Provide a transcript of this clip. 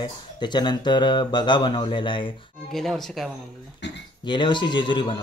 त्याच्यानंतर बगा बनवलेला आहे. गेल्या वर्षी काय बनवलेलं? गेल्या वर्षी जेजुरी बनवली.